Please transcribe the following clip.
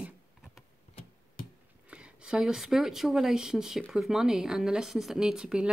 So your spiritual relationship with money and the lessons that need to be